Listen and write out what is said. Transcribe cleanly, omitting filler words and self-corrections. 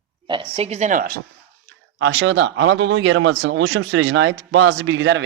Evet, 8'de ne var? Aşağıda Anadolu Yarımadası'nın oluşum sürecine ait bazı bilgiler.